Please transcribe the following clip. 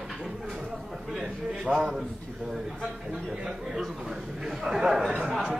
Жаром кидаются. Тоже бывает. Да.